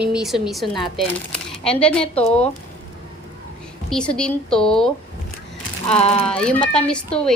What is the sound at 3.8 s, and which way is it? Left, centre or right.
Speech, centre.